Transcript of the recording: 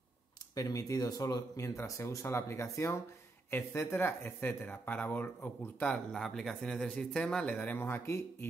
Permitido solo mientras se usa la aplicación, etcétera, etcétera. Para ocultar las aplicaciones del sistema le daremos aquí y